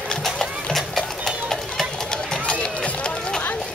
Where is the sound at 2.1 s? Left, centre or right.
Left.